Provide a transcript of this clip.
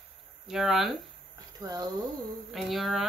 You're on? 12. And you're on?